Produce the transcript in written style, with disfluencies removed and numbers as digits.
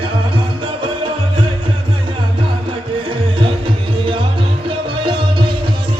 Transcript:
આનંદ ભયો જય કનૈયા લાલ કે. નંદ ઘેરે આનંદ ભયો જય.